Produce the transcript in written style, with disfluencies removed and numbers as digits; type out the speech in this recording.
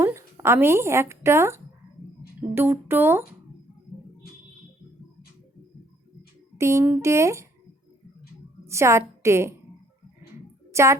আমি একটা, দুটো, তিনটে, চারটে।